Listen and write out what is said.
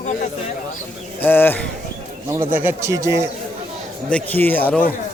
আমরা দেখাচ্ছি যে দেখি আরও।